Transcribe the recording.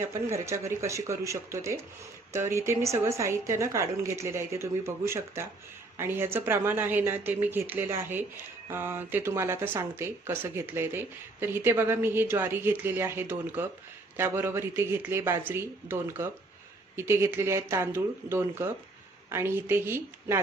आपण घरच्या घरी कशी करू शकतो ते. तर इथे मी सगळं साहित्य ना काढून घेतलेलं आहे, ते तुम्ही बघू शकता. आणि ह्याचं प्रमाण आहे ना ते मी घेतलेलं आहे, ते तुम्हाला आता सांगते कसं घेतलं आहे ते. तर इथे बघा, मी ही ज्वारी घेतलेली आहे 2 कप, त्याबरोबर इथे घेतले बाजरी 2 कप, इथे घेतलेले आहे तांदूळ 2 कप आणि इथे ही.